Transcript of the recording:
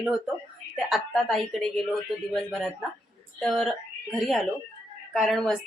गेलो होतो ते आत्ता ताईकडे गेलो होतो दिवसभरात ना, तर घरी आलो कारण.